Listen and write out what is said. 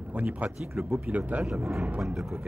On y pratique le beau pilotage avec une pointe de coquette.